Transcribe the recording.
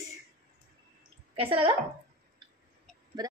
कैसा लगा?